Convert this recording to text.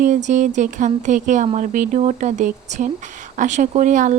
যে যেখান থেকে আমার ভিডিওটা দেখছেন, আশা করি।